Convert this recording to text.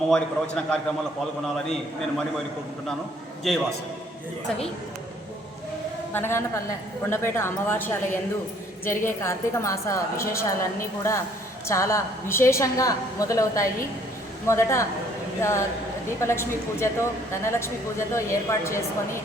అమ్మవారి ప్రవచన కార్యక్రమంలో పాల్గొనాలని నేను మరీ మరీ కోరుకుంటున్నాను. జై వాసవి. వాసవి బనగానపల్లె కొండపేట అమ్మవారిశాల యందు జరిగే కార్తీక మాస విశేషాలన్నీ కూడా చాలా విశేషంగా మొదలవుతాయి. మొదట దీపలక్ష్మి పూజతో, ధనలక్ష్మి పూజతో ఏర్పాటు చేసుకొని.